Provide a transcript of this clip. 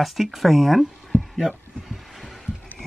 Plastic fan. Yep.